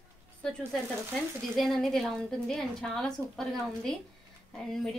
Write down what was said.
So చూసారు కదా friends, design అనేది ఇలా ఉంటుంది అండ్ చాలా సూపర్గా ఉంది. And middle